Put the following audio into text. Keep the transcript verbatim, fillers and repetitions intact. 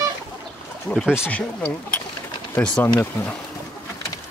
E, pek, pek zannetmiyorum.